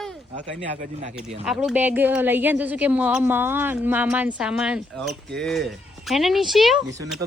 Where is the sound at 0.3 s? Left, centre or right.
Right.